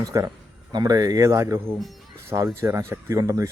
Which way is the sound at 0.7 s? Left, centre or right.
Right.